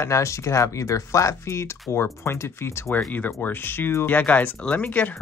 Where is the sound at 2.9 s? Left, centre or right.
Left.